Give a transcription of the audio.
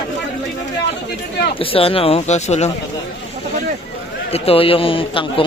Ito sana oh, kaso lang. Ito yung tangkong.